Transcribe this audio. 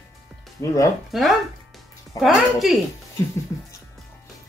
Good, right? Yeah. Crunchy.